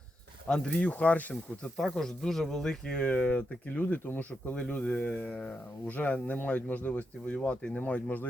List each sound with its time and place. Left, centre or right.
0.4 s speech: centre
0.9 s speech: left
1.8 s speech: centre; by 7.3 s left
7.3 s speech: centre